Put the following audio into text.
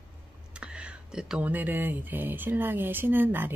또 오늘은 이제 신랑의 쉬는 날이.